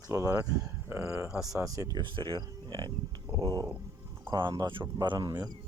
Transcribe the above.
Olarak hassasiyet gösteriyor. Yani o kovandan çok barınmıyor.